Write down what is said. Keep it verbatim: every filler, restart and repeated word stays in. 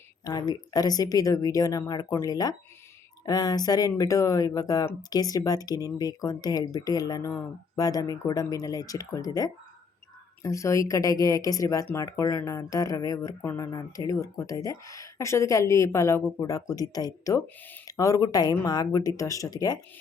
ರೆಸಿಪಿದು ವೀಡಿಯೋನ ಮಾಡ್ಕೊಳ್ಳಿಲ್ಲ. ಸರಿ ಅಂದ್ಬಿಟ್ಟು ಇವಾಗ ಕೇಸರಿ ಬಾತ್ಗೆ ಏನೇನು ಬೇಕು ಅಂತ ಹೇಳಿಬಿಟ್ಟು ಎಲ್ಲನೂ ಬಾದಾಮಿ ಗೋಡಂಬಿನೆಲ್ಲ ಹೆಚ್ಚಿಟ್ಕೊಳ್ತಿದ್ದೆ. ಸೊ ಈ ಕಡೆಗೆ ಕೇಸರಿ ಬಾತ್ ಮಾಡ್ಕೊಳ್ಳೋಣ ಅಂತ ರವೆ ಹುರ್ಕೊಳ್ಳೋಣ ಅಂಥೇಳಿ ಹುರ್ಕೋತಾ ಇದ್ದೆ. ಅಷ್ಟೊತ್ತಿಗೆ ಅಲ್ಲಿ ಪಲಾವ್ಗೂ ಕೂಡ ಕುದೀತಾ ಇತ್ತು. ಅವ್ರಿಗೂ ಟೈಮ್ ಆಗಿಬಿಟ್ಟಿತ್ತು ಅಷ್ಟೊತ್ತಿಗೆ.